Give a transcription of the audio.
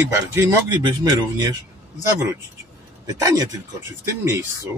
Najbardziej moglibyśmy również zawrócić. Pytanie tylko, czy w tym miejscu.